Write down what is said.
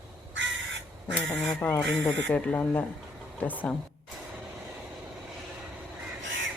ഇവിടെ ഇങ്ങനെ പാറിന്റെ ഇത് കേട്ടില്ല, നല്ല രസമാണ്.